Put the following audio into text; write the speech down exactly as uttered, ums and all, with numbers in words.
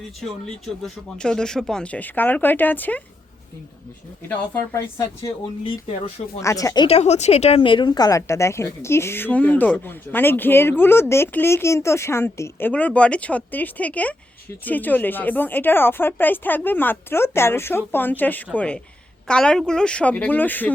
দিচ্ছি অনলি চোদ্দশো পঞ্চাশ। চোদ্দোশো পঞ্চাশ। কালার কয়টা আছে? তিনটা বেশি। এটা অফার প্রাইস থাকছে অনলি তেরোশো পঞ্চাশ। আচ্ছা, এটা হচ্ছে এটার মেরুন কালারটা দেখেন কি দেখেন, only সুন্দর, তেরোশো পঞ্চাশ, মানে কত বড়। ঘেরগুলো দেখলেই কিন্তু শান্তি। এগুলোর বডি ছত্রিশ থেকে ছেচল্লিশ এবং এটার অফার প্রাইস থাকবে মাত্র তেরোশো পঞ্চাশ করে। কালারগুলো সবগুলো।